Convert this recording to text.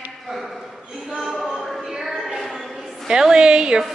You go over here and release. Ellie, you're